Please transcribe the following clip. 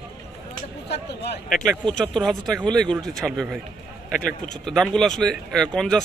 1,75,000 টাকা হলে এই গরুটি ছাড়বে ভাই, 1,75,000। দামগুলো আসলে কনজাস্ট।